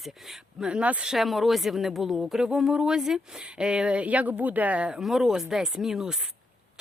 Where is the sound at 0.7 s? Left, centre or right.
Right.